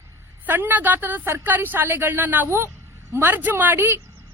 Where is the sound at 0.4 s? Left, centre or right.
Right.